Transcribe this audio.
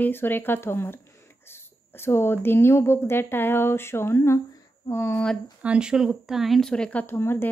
Surekha Tomar. So the new book that I have shown, Anshul Gupta and Surekha Tomar, they